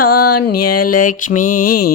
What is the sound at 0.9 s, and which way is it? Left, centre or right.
Mantra, left.